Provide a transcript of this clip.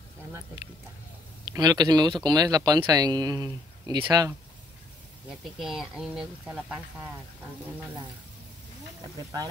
Se llama Pepita. A mí lo que sí me gusta comer es la panza en guisado. Fíjate que a mí me gusta la panza cuando uno la prepara.